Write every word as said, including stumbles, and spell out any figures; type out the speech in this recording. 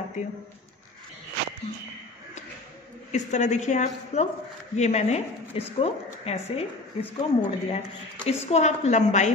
हूँ। इस तरह देखिए आप लोग, ये मैंने इसको ऐसे इसको मोड़ दिया है। इसको आप लंबाई।